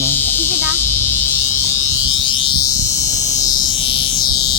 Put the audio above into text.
이게 나.